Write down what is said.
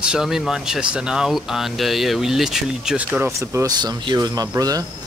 So I'm in Manchester now, and yeah, we literally just got off the bus. I'm here with my brother.